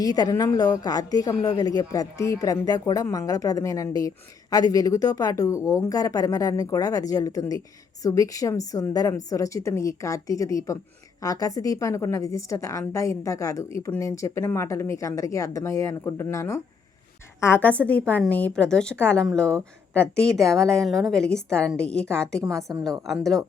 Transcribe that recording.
ఈ తరుణంలో కార్తీకంలో వెలిగే ప్రతి ప్రమిద కూడా మంగళప్రదమేనండి. అది వెలుగుతో పాటు ఓంకార పరిమళాన్ని కూడా వెదజల్లుతుంది. సుభిక్షం, సుందరం, సురచితం ఈ కార్తీక దీపం. ఆకాశ దీపానికి ఉన్న విశిష్టత అంతా ఇంతా కాదు. ఇప్పుడు నేను చెప్పిన మాటలు మీకు అందరికీ అర్థమయ్యాయి అనుకుంటున్నాను. ఆకాశ దీపాన్ని ప్రదోషకాలంలో ప్రతి దేవాలయంలోనూ వెలిగిస్తారండి ఈ కార్తీక మాసంలో. అందులో.